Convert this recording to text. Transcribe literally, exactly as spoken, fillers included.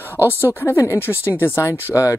Also, kind of an interesting design uh,